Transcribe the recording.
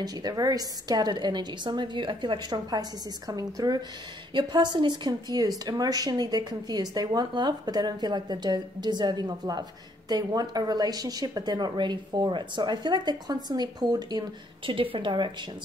They're very scattered energy. Some of you, I feel like strong Pisces is coming through. Your person is confused. Emotionally, they're confused. They want love, but they don't feel like they're deserving of love. They want a relationship, but they're not ready for it. So I feel like they're constantly pulled in two different directions.